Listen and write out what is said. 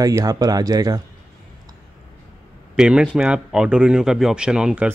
यहाँ पर आ जाएगा। पेमेंट्स में आप ऑटो रिन्यू का भी ऑप्शन ऑन कर।